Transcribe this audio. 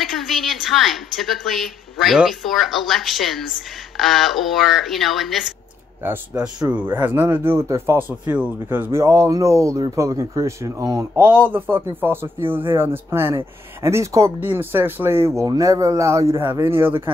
A convenient time, typically right before elections, or, you know, in this. That's true. It has nothing to do with their fossil fuels, because we all know the Republican Christian own all the fucking fossil fuels here on this planet, and these corporate demon sex slaves will never allow you to have any other kind.